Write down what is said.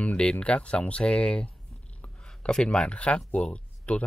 Đến các dòng xe, các phiên bản khác của Toyota.